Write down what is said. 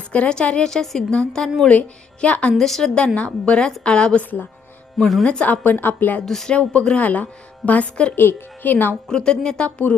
भास्कराचार्याच्या सिद्धांतांमुळे या अंधश्रद्धांना बराच आळा बसला. म्हणूनच आपण आपल्या दुसऱ्या उपग्रहाला भास्कर 1 हे नाव कृतज्ञतापूर्वक.